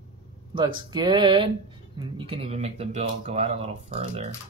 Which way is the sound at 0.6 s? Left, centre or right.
Centre.